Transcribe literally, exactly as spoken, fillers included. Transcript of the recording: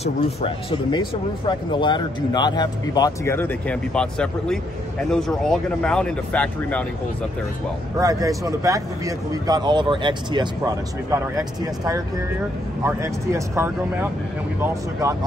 Roof rack. So the Mesa roof rack and the ladder do not have to be bought together. They can be bought separately, and those are all gonna mount into factory mounting holes up there as well. All right guys, so on the back of the vehicle, we've got all of our X T S products. We've got our X T S tire carrier, our X T S cargo mount, and we've also got